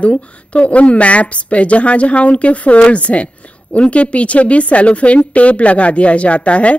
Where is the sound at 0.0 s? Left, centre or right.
Left.